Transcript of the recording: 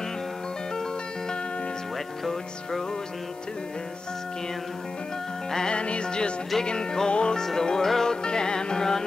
His wet coat's frozen to his skin, and he's just digging coal so the world can run.